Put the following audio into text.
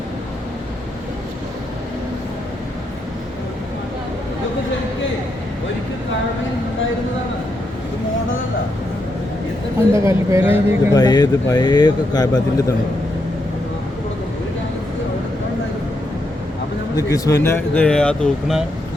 എന്താ കല്ല് പേരെഴുതിയിരിക്കണത്? ഇത് പഴയ കഅബത്തിന്റെ ഇതാണ്. ഇത് കിസ്വന്റെ ഇത് ആ തൂക്കണ.